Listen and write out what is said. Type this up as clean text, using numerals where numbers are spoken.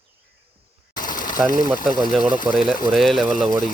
தண்ணி மட்டும் கொஞ்சம் கூட குறையில, ஒரே லெவலில் ஓடி.